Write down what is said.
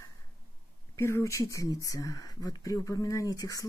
Первая учительница. Вот при упоминании этих слов.